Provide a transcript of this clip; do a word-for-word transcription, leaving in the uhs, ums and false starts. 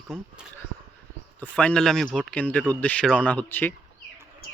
তো ফাইনালি আমি ভোট কেন্দ্রের উদ্দেশ্যে রওনা হচ্ছি।